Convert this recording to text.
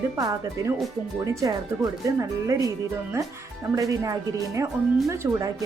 പാകത്തിന് ഉപ്പും കൂടി ചേർത്ത് കൊടുത്ത് നല്ല രീതിയിലൊന്ന് നമ്മുടെ വിനാഗിരീനെ ഒന്ന് ചൂടാക്കി.